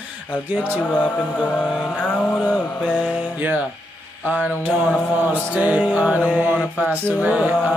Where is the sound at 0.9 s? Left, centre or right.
Centre.